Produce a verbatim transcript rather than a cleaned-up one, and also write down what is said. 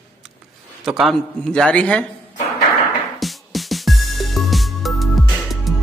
तो काम जारी है।